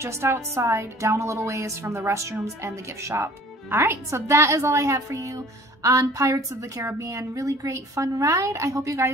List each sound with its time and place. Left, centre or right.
0.0 s a woman's voice: right